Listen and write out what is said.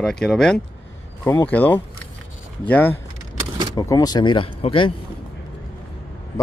Para que lo vean cómo quedó ya o cómo se mira, ¿ok?